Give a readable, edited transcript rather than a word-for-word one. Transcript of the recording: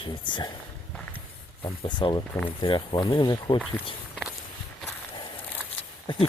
Там писали в коментарях, вони не хочуть.